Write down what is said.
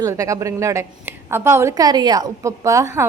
കബറിന്റെ അവിടെ. അപ്പോൾ അവൾക്കറിയാം ഉപ്പപ്പ.